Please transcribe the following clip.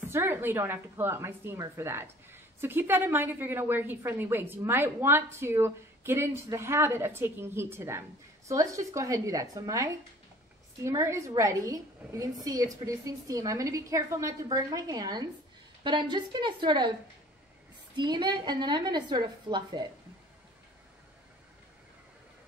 Certainly don't have to pull out my steamer for that. So keep that in mind if you're going to wear heat-friendly wigs. You might want to get into the habit of taking heat to them. So let's just go ahead and do that. So my steamer is ready. You can see it's producing steam. I'm going to be careful not to burn my hands, but I'm just going to sort of steam it, and then I'm going to sort of fluff it.